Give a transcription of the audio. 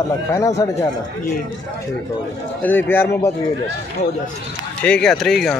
Lakh final 4.5 lakh जी। ठीक हो गया। ये प्यार मोहब्बत भी हो जाए। हो जाए। ठीक है। त्री गां।